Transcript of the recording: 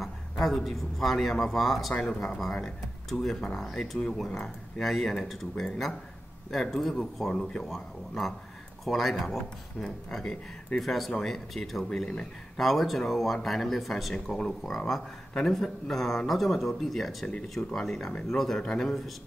အဲ့ဒါဆိုဒီ var နေရာမှာ var assign လုပ်ထားပါလေ do if မလား။အဲ့ do if ဝင်လာဒီကရေးရတဲ့တူတူပဲနော်။အဲ do if ကိုခေါ်လို့ဖြစ်သွားတာပေါ့နော်။ခေါ်လိုက်တာပေါ့။ Okay, refresh လုပ်ရင်အဖြေထုတ်ပေးလိမ့်မယ်ဒါပဲကျွန်တော်တို့က dynamic function call လို့ခေါ်တာပါ။ Dynamic နောက်ကျမှကျွန်တော်သိစရာအချက်လေးတချို့တွားလေးလာမယ်လောလောဆယ် dynamic.